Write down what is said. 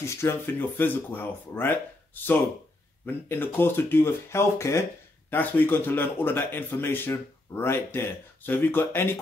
You strengthen your physical health, right? So in the course to do with healthcare, that's where you're going to learn all of that information right there. So if you've got any